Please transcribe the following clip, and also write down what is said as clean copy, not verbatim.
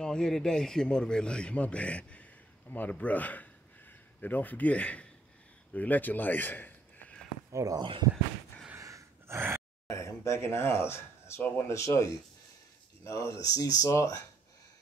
On here today, get motivated, love you. My bad. I'm out of breath. And don't forget the electrolytes. Hold on. All right, I'm back in the house. That's what I wanted to show you. You know, the sea salt.